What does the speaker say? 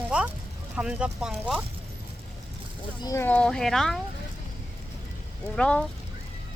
과 감자빵과 오징어회랑 우럭.